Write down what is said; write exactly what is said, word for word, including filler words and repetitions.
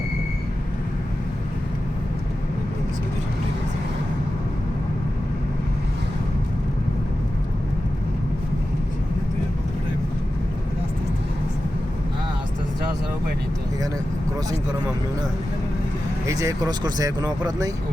হ্যাঁ, আস্তে আস্তে যাওয়া ছাড়া উপায় নেই তো। এখানে ক্রসিং করা মামনু না, এই যে ক্রস করছে, এর কোনো অপরাধ নাই।